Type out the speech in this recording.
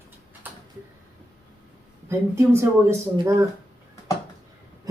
뱀띠 운세 보겠습니다.